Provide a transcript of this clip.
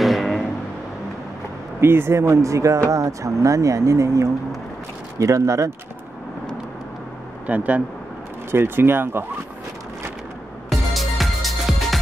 미세먼지가 장난이 아니네요. 이런 날은 짠짠, 제일 중요한 거.